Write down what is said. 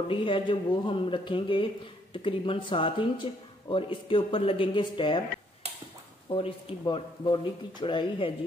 Body है जो वो हम रखेंगे तकरीबन 7 इंच और इसके ऊपर लगेंगे स्टेप। और इसकी बॉडी की चौड़ाई है जी।